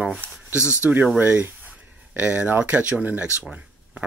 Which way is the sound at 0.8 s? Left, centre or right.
Right.